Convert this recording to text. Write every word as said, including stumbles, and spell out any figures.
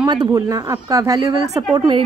मत भूलना। आपका वैल्यूएबल सपोर्ट मेरे।